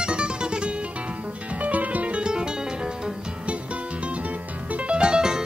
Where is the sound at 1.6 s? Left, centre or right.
Right.